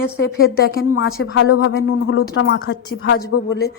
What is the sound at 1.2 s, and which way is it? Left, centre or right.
A woman's voice, left.